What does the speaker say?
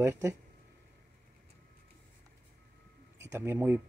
Este. Y también muy